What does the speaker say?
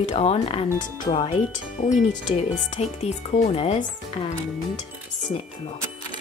On and dried, all you need to do is take these corners and snip them off.